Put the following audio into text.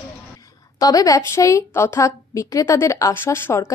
তবে ব্যবসায়ী তথা বিক্রেতাদের আশা, সরকার।